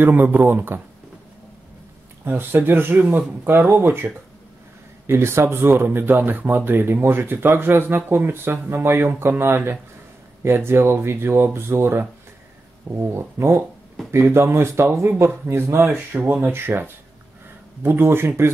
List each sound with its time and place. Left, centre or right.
0.0 s speech: right
2.2 s speech: right